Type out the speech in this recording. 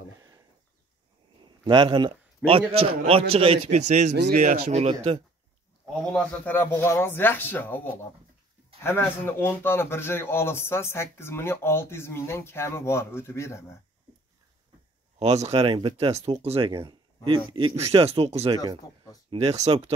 Narxini ochiq ochiq aytib ketsangiz bizga yaxshi bo'ladi-da. Obunachilar taraf bo'lganingiz yaxshi, avvalo. Hammasini 10 tani bir joyga olishsa 8 million 600 mingdan kami bor, o'tib beraman. Hozir qarang, bittasi 9 ekan. Uchtasi 9 ekan. Bunday hisob kitob.